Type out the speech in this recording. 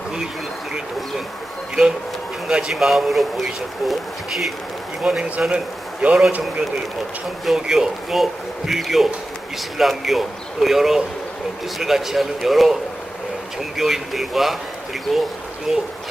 그 이웃들을 돕는 이런 한 가지 마음으로 모이셨고, 특히 이번 행사는 여러 종교들, 뭐 천도교, 또 불교, 이슬람교, 또 여러 뜻을 같이 하는 여러 종교인들과 그리고 또